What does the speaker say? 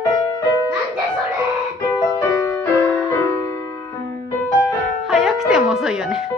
なんでそれ。早くても遅いよね。